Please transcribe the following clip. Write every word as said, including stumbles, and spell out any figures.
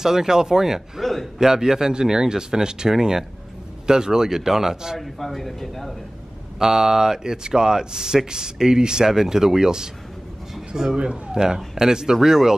Southern California. Really? Yeah, V F Engineering just finished tuning it. Does really good donuts. How did you finally end up getting out of it? Uh, it's got six eighty-seven to the wheels. To the wheel. Yeah, and it's the rear wheel.